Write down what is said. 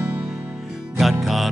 Got caught.